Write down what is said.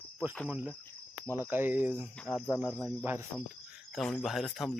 स्पष्ट म्हणलं, मला काय आज जाणार नाही, मी बाहेरच थांबतो. त्यामुळे मी बाहेरच थांबलो.